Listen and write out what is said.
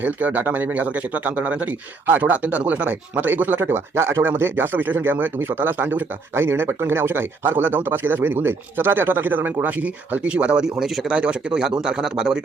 Health care, data management यासारख्या क्षेत्रात काम करणाऱ्यांसाठी हा आठवडा अत्यंत अनुकूल असणार आहे. मात्र एक गोष्ट लक्षात ठेवा, या आठवड्यामध्ये जास्त विश्लेषण घ्यामुळे तुम्ही स्वतःला स्थान देऊ शकता. काही निर्णय पटकन घेणे आवश्यक आहे. फार खोलात जाऊन तपास केल्यास वेळ निघून जाईल. 17 ते 18 तारखेच्या दरम्यान कोणाशीही हलकीशी वादावादी होण्याची शक्यता आहे, तेव्हा शक्यतो ह्या 2 तारखांना वादावादी.